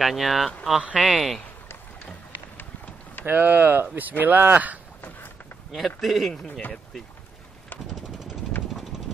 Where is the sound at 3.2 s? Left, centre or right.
Right.